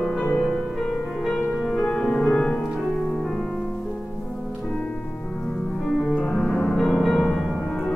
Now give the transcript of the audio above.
(no speech)